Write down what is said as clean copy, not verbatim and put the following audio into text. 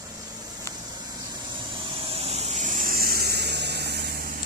(no speech)